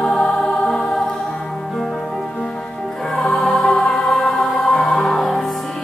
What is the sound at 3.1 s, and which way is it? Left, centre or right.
Music, centre.